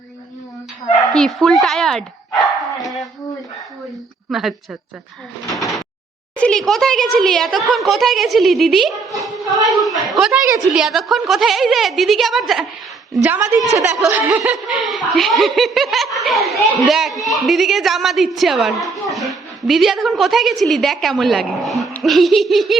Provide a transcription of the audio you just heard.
কি ফুল টায়ার্ড? আচ্ছা আচ্ছা। গেছিলি কোথায় গেছিলি এতক্ষণ? কোথায় গেছিলি দিদি? কোথায় গেছিলি এতক্ষণ? কোথায়? এই যে দিদিকে আবার জামা দিচ্ছে, দেখো, দেখ দিদিকে জামা দিচ্ছে আবার। দিদি এতক্ষণ কোথায় গেছিলি? দেখ কেমন লাগে।